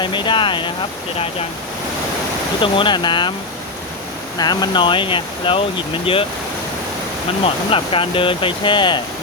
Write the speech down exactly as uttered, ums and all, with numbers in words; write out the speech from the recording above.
ไม่ได้นะครับเสียดายจัง ที่ตรงนู้นน่ะน้ำ น้ำมันน้อยไง แล้วหินมันเยอะ มันเหมาะสำหรับการเดินไปแช่